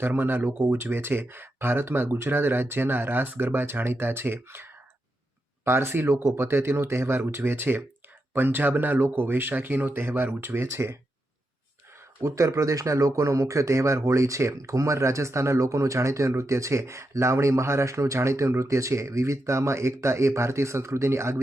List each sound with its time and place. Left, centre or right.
0.0 s speech: right
12.2 s speech: right